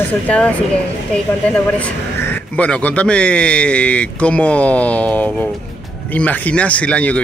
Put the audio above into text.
Resultado, así que estoy contenta por eso. Bueno, contame cómo imaginás el año que